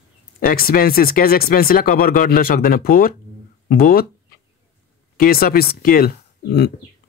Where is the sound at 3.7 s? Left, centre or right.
Left.